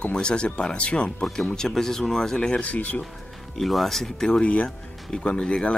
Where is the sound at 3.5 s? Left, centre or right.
Centre.